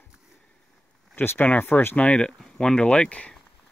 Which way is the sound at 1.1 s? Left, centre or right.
Left.